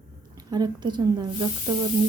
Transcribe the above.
रक्तचंदन रक्तवर्णी.